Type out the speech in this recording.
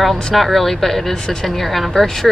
It's not really, but it is the 10-year anniversary.